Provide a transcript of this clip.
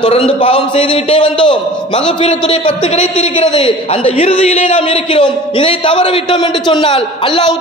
தொடர்ந்து பாவம் செய்துவிட்டே வந்தோம். மகஃபிரத்துடைய 10 கிடைத்திருக்கிறது, அந்த இறுதியிலே நாம் இருக்கிறோம். இதை தவறவிட்டோம் என்று சொன்னால் அல்லாஹ்.